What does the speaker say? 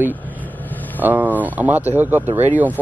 I'm gonna have to hook up the radio.